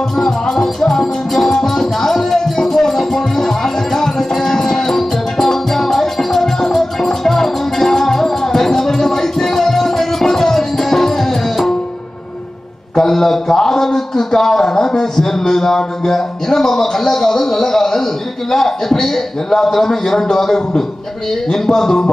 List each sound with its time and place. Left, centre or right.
0.2 s music: centre
12.9 s a man's voice: centre